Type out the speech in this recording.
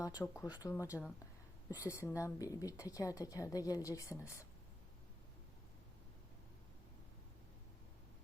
Çok koşturmacanın üstesinden bir bir teker teker de geleceksiniz.